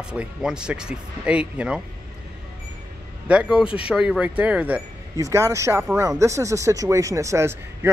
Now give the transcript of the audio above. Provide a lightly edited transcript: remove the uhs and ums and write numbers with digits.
Roughly 168, you know. That goes to show you right there that you've got to shop around. This is a situation that says you're